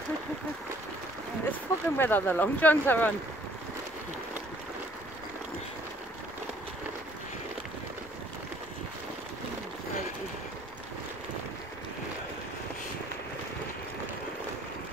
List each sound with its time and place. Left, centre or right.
1.5 s speech: left